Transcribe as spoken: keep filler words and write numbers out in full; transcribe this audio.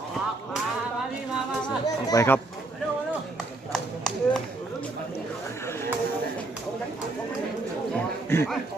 ออกไปครับ